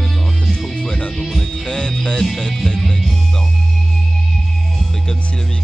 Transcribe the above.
Donc voilà, donc on est très très très très très content. On fait comme si la musique.